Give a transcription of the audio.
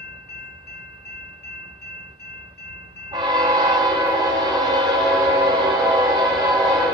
(no speech)